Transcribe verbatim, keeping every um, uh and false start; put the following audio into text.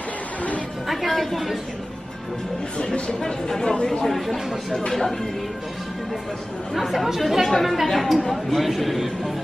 Un café pour monsieur. Non, c'est bon, je fais la commande derrière.